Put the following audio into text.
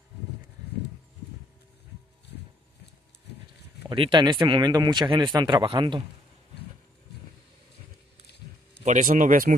Ahorita en este momento mucha gente está trabajando. Por eso no ves mucho.